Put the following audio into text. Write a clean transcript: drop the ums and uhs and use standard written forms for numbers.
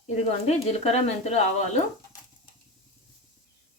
ఇదిగోండి జీలకర్ర, మెంతులు, ఆవాలు.